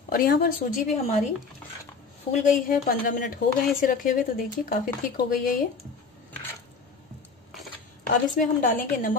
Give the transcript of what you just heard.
और यहाँ पर सूजी भी हमारी फूल गई है, 15 मिनट हो गए इसे रखे हुए। तो देखिए काफ़ी थिक हो गई है ये। अब इसमें हम डालेंगे नमक।